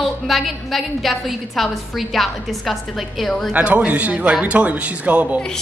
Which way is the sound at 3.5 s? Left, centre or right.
Right.